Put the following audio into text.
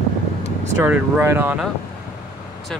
Started right on up.